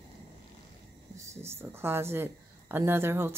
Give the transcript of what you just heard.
This is the closet. Another hotel.